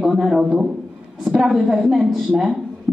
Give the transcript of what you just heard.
Narodu, sprawy wewnętrzne.